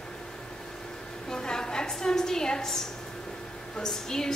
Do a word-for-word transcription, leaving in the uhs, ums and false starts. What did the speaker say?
We'll have x times dx plus u.